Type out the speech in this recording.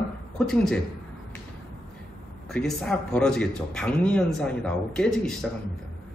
코팅제, 그게 싹 벌어지겠죠. 박리 현상이 나오고 깨지기 시작합니다.